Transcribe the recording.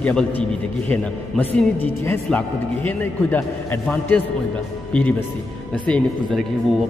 ꯀꯦꯕꯜ ꯇꯤꯚꯤꯗꯒꯤ ꯍꯦꯟꯅ ꯃꯁꯤꯅꯤ DTH ꯂꯥꯛꯄꯗꯒꯤ ꯍꯦꯟꯅ ꯑꯩꯈꯣꯏꯗ ꯑꯦꯗꯚꯥꯟꯇꯦꯖ ꯑꯣꯏꯕ ꯄꯤꯔꯤꯕꯁꯤ꯫ ꯉꯁꯤ ꯑꯩꯅ ꯄꯨꯖꯔꯛꯂꯤꯕ।